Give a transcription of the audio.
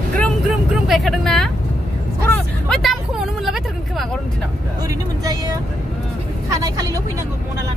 ग्रोम ग्रोम ग्रोम गायखादोंना गरम। ओइ दाम खमावनो मोनलाबायथारगोन खोमा गरम दिनाव। ओरैनो मोनजायो, खानाय खालिल' फैनांगौ मना।